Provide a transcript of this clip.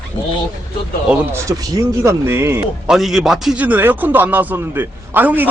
쩐다. 아, 근데 진짜 비행기 같네. 아니, 이게 마티즈는 에어컨도 안 나왔었는데. 아, 형님.